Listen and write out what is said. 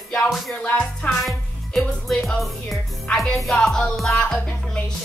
If y'all were here last time, it was lit over here. I gave y'all a lot of information.